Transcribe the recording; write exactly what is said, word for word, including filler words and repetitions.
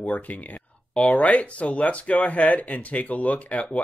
Working in. All right, so let's go ahead and take a look at what